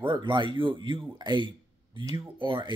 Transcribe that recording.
Work. Like you are a